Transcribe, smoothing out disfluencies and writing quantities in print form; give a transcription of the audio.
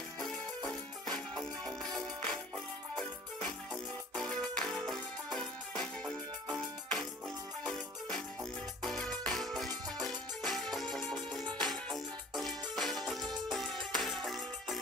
(no speech)